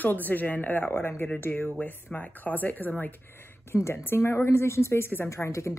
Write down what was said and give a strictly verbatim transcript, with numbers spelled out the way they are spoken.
Decision about what I'm gonna do with my closet, because I'm like condensing my organization space because I'm trying to condense.